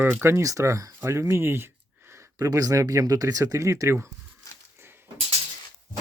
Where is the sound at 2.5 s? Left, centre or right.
Right.